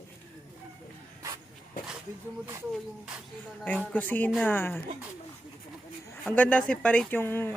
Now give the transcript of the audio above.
Video mo dito yung kusina na. Ay, yung kusina. Ang ganda, separate yung